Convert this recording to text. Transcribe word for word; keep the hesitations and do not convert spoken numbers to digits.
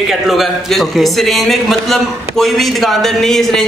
Catalogue है। Okay. इस range में मतलब कोई भी दुकानदार नहीं इस रेंज।